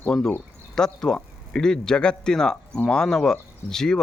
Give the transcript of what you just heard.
ಒಂದು ತತ್ವ ಇಡೀ ಜಗತ್ತಿನ ಮಾನವ ಜೀವ.